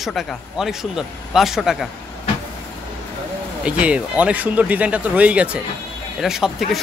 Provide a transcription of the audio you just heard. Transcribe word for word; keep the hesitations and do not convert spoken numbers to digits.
টাকা, অনেক সুন্দর, পাঁচশো টাকা। এই যে অনেক সুন্দর ডিজাইনটা তো রয়েই গেছে, এটা সব থেকে।